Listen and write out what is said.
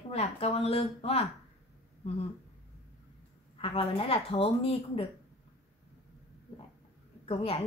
Cũng làm công ăn lương đúng không? Ừ. Hoặc là mình nói là 도우미 cũng được, cũng dạng.